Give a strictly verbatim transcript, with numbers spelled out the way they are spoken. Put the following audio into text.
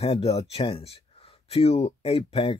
Had a chance. Few APEC.